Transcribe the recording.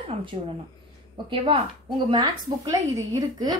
அமுச்சு விடணும். ஓகேவா? உங்க மேக்ஸ் புக்ல இது இருக்கு.